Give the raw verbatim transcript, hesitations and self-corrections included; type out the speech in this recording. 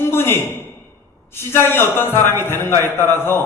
충분히 시장이 어떤 사람이 되는가에 따라서.